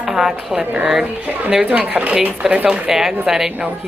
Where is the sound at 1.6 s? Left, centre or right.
Right.